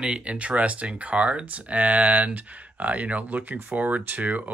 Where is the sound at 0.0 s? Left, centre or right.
Right.